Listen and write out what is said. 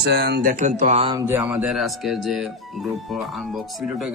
দেখলেন তো যে আমাদের আজকের যে গ্রুপ আনবক্স ভিডিওটা।